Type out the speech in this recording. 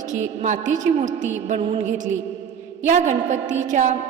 मातीची मूर्ती बनवून घेतली. या गणपतीच्या.